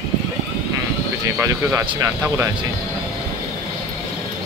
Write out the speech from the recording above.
응, 그지. 맞아. 그래서 아침에 안 타고 다니지.